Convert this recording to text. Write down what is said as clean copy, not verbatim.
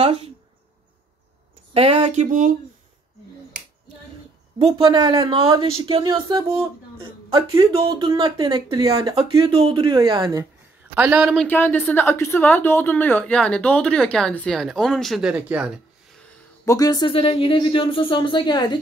Eğer ki bu paneller mavi ışık yanıyorsa bu aküyü doldurmak demektir yani. Aküyü dolduruyor yani. Alarmın kendisinde aküsü var, dolduruyor yani, dolduruyor kendisi yani. Onun için demek yani. Bugün sizlere yine videomuzun sonuna geldik.